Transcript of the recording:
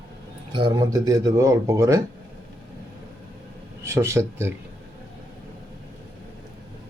তার মধ্যে দিয়ে দেবো অল্প করে সর্ষের তেল।